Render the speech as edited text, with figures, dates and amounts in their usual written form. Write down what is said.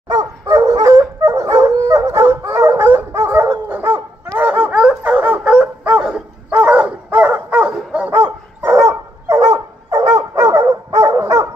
(no speech)